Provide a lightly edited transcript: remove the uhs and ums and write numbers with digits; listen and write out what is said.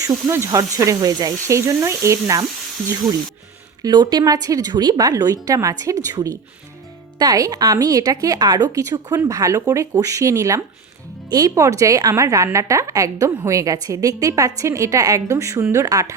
শুকনো ঝরঝরে হয়ে যায়, সেই জন্যই এর নাম ঝুড়ি, লোটে মাছের ঝুড়ি বা লইট্টা মাছের ঝুড়ি। তাই আমি এটাকে আরও কিছুক্ষণ ভালো করে কষিয়ে নিলাম। এই পর্যায়ে আমার রান্নাটা একদম হয়ে গেছে। দেখতেই পাচ্ছেন এটা একদম সুন্দর আঠা।